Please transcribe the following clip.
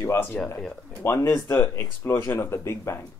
You asked. Yeah. One is the explosion of the Big Bang.